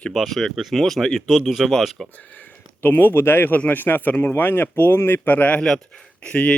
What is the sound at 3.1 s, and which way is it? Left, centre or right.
Speech, left.